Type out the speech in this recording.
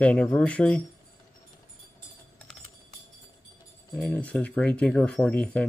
Anniversary. And it says Gravedigger 40th